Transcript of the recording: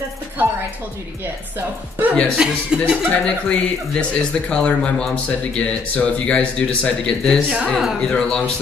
That's the color I told you to get, so. Yes, this technically, this is the color my mom said to get. So if you guys do decide to get this in either a long sleeve